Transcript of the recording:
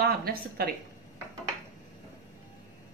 بنفس الطريقة.